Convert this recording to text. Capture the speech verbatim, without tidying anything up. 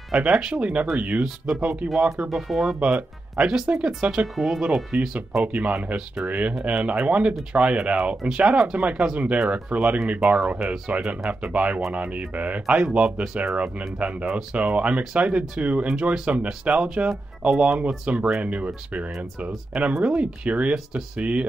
I've actually never used the Pokewalker before, but I just think it's such a cool little piece of Pokemon history, and I wanted to try it out. And shout out to my cousin Derek for letting me borrow his so I didn't have to buy one on eBay. I love this era of Nintendo, so I'm excited to enjoy some nostalgia along with some brand new experiences. And I'm really curious to see